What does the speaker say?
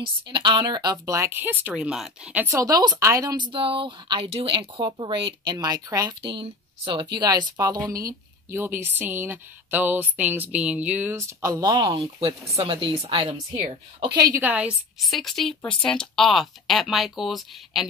In honor of Black History Month. And so those items, though, I do incorporate in my crafting. So if you guys follow me, you'll be seeing those things being used along with some of these items here. Okay, you guys, 60% off at Michael's, and